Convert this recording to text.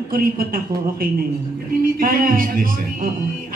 Kuripot ako, okay na yun. Para, Business eh. Oo.